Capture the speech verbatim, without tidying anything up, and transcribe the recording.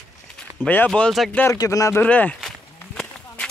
भैया बोल सकते हैं कितना दूर है?